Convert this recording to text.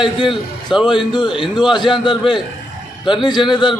येथील सर्व हिंदुवासियांतर्फे, करणी सेनेतर्फे.